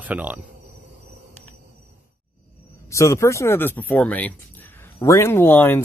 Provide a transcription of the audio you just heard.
And on. So the person who had this before me ran the lines.